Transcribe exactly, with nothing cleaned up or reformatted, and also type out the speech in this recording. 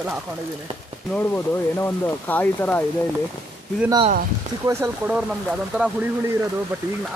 ಎಲ್ಲ ಹಾಕೊಂಡಿದ್ದೀನಿ. ನೋಡ್ಬೋದು, ಏನೋ ಒಂದು ಕಾಯಿ ಥರ ಇದೆ ಇಲ್ಲಿ. ಇದನ್ನ ಚಿಕ್ಕ ವಯಸ್ಸಲ್ಲಿ ಕೊಡೋರು ನಮ್ಗೆ, ಅದೊಂಥರ ಹುಳಿ ಹುಳಿ ಇರೋದು. ಬಟ್ ಈಗ.